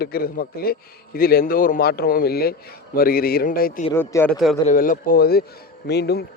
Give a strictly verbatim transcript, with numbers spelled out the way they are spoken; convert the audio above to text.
இருக்கிறது மக்களே. இதில் எந்த ஒரு மாற்றமும் இல்லை. வருகிற இரண்டாயிரத்தி இருபத்தி ஆறு தேர்தலை வெல்லப்போவது மீண்டும்.